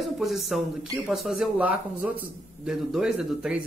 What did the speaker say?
Mesma posição do que eu posso fazer o Lá com os outros dedo 2, dedo 3.